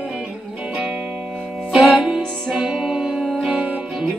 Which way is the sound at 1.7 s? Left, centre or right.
Centre.